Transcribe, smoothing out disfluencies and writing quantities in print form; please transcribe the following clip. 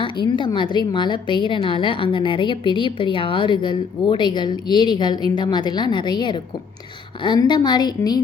இந்த மாதிரி மழை பெய்கிறனால அங்கே நிறைய பெரிய பெரிய ஆறுகள், ஓடைகள், ஏரிகள் இந்த மாதிரிலாம் நிறைய இருக்கும். அந்த மாதிரி.